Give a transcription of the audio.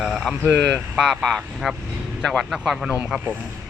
อำเภอปาปากนะครับ จังหวัดนครพนมครับผม